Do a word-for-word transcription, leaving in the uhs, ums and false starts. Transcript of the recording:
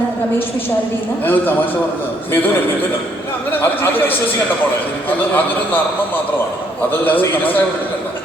രമേശ് പിഷാരടിന്ന്. ഞാൻ ഒരു തമാശ പറഞ്ഞതാണ്. മിഥുനം, മിഥുനം. അത് അത് വിശ്വസിക്കണ്ട മോളെ. അത് അതൊരു നർമ്മം മാത്രമാണ്. അത് സീരിയസ് ആയിട്ട് എടുക്കണ്ട.